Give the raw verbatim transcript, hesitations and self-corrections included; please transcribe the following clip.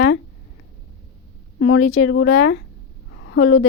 মরিচের গুঁড়া, হলুদের।